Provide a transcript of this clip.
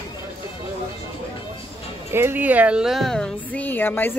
Ele é lãzinha, mas